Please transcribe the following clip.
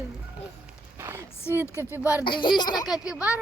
Світ капібар. Дивлюсь на капібару.